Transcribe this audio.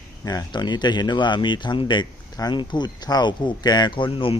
นะตรงนี้จะเห็นได้ว่ามีทั้งเด็กทั้งผู้เฒ่าผู้แก่คนหนุ่ม